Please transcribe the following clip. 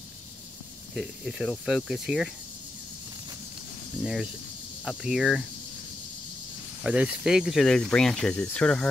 If it'll focus here. And there's up here. Are those figs or those branches? It's sort of hard.